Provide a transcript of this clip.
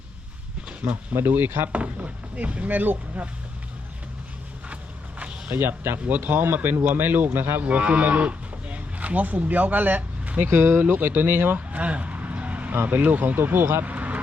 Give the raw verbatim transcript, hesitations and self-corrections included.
มามาดูอีกครับ นี่เป็นแม่ลูกนะครับ ขยับจากวัวท้องมาเป็นวัวแม่ลูกนะครับวัวคู่แม่ลูก หัวฝุ่มเดียวกันแหละ นี่คือลูกไอ้ตัวนี้ใช่ไหม อ่า อ่าเป็นลูกของตัวผู้ครับ